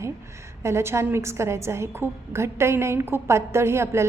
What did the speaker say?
याला छान मिक्स करायचं आहे. खूप घट्टही नाही, खूप पातळही आपल्याला.